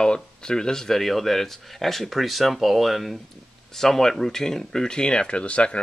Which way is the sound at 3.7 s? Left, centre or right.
Centre.